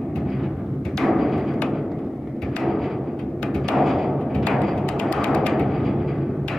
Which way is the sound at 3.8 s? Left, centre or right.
Centre.